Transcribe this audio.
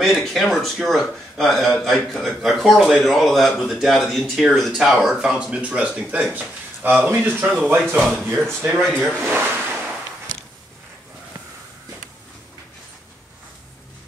Made a camera obscura. I correlated all of that with the data of the interior of the tower and found some interesting things. Let me just turn the lights on in here. Stay right here.